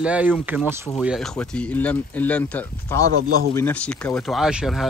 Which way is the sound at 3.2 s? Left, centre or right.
Right.